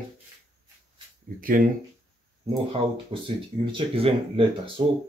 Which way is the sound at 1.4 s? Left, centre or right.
Right.